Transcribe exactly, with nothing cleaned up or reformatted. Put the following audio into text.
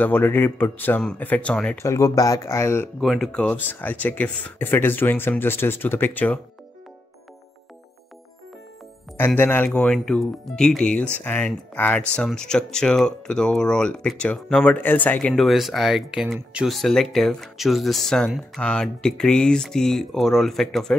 I've already put some effects on it. So I'll go back, I'll go into curves, I'll check if, if it is doing some justice to the picture. And then I'll go into details and add some structure to the overall picture. Now what else I can do is I can choose selective, choose the sun, uh, decrease the overall effect of it.